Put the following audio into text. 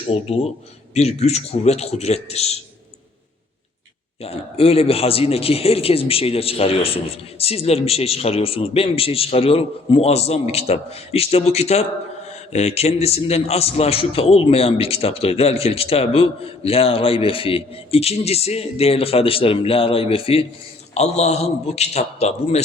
Olduğu bir güç, kuvvet, kudrettir. Yani öyle bir hazine ki herkes bir şeyler çıkarıyorsunuz. Sizler bir şey çıkarıyorsunuz, ben bir şey çıkarıyorum. Muazzam bir kitap. İşte bu kitap kendisinden asla şüphe olmayan bir kitaptır. Zelikel kitabı la raybe fi. İkincisi değerli kardeşlerim, la raybe fi. Allah'ın bu kitapta, bu